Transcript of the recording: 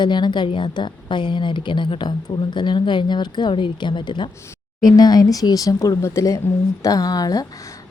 കല്യാണം കഴിയാത്ത പയ്യനായിരിക്കണം കേട്ടോ. പുളും കല്യാണം കഴിഞ്ഞവർക്ക് അവിടെ ഇരിക്കാൻ പറ്റില്ല. പിന്നെ അതിന് ശേഷം കുടുംബത്തിലെ മൂത്ത ആൾ.